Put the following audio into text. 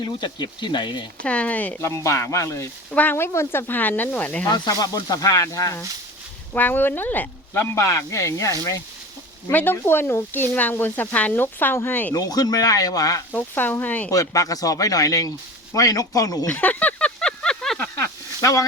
ไม่รู้จะเก็บที่ไหนเนี่ย ใช่ ลำบากมากเลย วางไว้บนสะพานนั่นหนวดเลยค่ะ เอาสะพานบนสะพานฮะ ค่ะ วางไว้บนนั่นแหละ ลำบากเนี่ยอย่างเงี้ยเห็นไหม ไม่ต้องกลัวหนูกินวางบนสะพานนกเฝ้าให้ หนูขึ้นไม่ได้วะ นกเฝ้าให้ เปิดปากกระสอบไว้หน่อยหนึ่งไว้นกเฝ้าหนู ระวัง